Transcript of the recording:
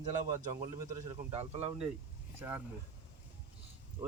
জ্বালাবো, আর জঙ্গলের ভেতরে সেরকম ডালপালাও নেই, সে আনবো।